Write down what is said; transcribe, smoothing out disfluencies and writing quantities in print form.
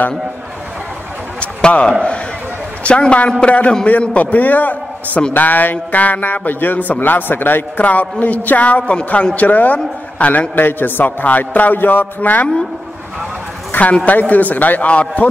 ងបើចឹងបានព្រះដ៏មានពភាសំដែង កាលណាបើយើងសម្លាប់សេចក្តីក្រោធនេះចោល កុំខឹងច្រើន អានឹងដេកជាសុខហើយ។ ត្រូវយកថ្នាំខន្តី គឺសេចក្តីអត់ធន់។